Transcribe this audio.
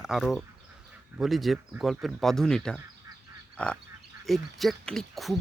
আরও বলি যে গল্পের বাঁধুনিটা এক্স্যাক্টলি খুব।